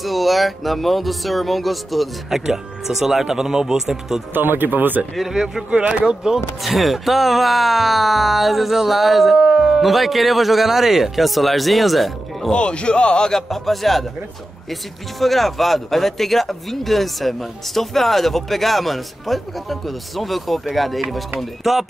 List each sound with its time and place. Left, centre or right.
0.0 s speech: centre
2.2 s speech: centre
4.3 s speech: right
5.1 s speech: centre
5.7 s speech: right
6.0 s speech: centre
6.6 s speech: centre
9.4 s speech: right
9.8 s speech: centre
12.5 s speech: left
13.5 s speech: centre